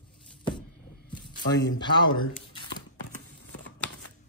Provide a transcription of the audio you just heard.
Onion powder.